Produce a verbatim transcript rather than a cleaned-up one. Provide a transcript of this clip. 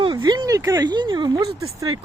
В вільній країні ви можете страйкувати.